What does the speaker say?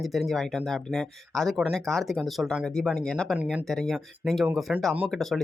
தெரிஞ்சு வாங்கிட்டு வந்தேன் அப்படின்னு. அதுக்கு உடனே கார்த்திக் வந்து சொல்கிறாங்க, தீபா நீங்கள் என்ன பண்ணீங்கன்னு தெரியும், நீங்கள் உங்கள் ஃப்ரெண்டு அம்மு கிட்ட சொல்லி.